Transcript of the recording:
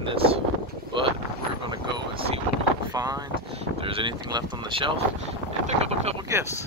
But we're gonna go and see what we can find. If there's anything left on the shelf, and pick up a couple gifts.